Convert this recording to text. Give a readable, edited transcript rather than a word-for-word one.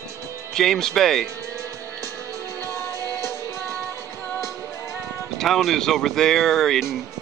James Bay. The town is over there in